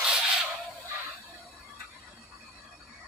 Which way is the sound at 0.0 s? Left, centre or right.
Centre.